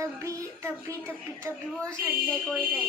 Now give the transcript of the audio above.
तब भी वो संडे को ही।